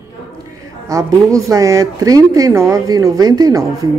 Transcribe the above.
A blusa é R$ 39,99.